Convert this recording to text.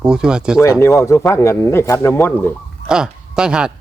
ปู่ที่ว่า 73 เว้ย นี่เว้าสู่ฟังกันในขันน้ำมนต์นี่ อ่ะ ต่างหาก